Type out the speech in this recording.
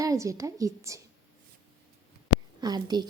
যার যেটা ইচ্ছে। আর দেখি।